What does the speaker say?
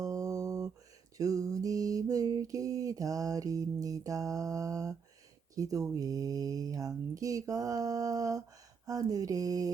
주님을 기다립니다. 기도의 향기가 하늘에.